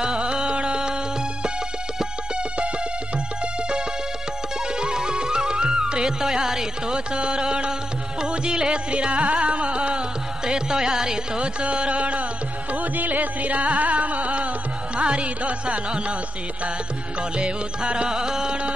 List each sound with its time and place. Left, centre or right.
0.0 s music: right
4.7 s music: centre
10.4 s music: centre
12.7 s music: right
17.4 s music: right
18.1 s music: centre